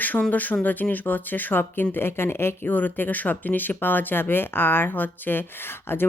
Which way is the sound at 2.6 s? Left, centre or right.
Left.